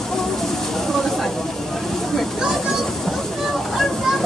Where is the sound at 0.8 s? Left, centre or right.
Centre.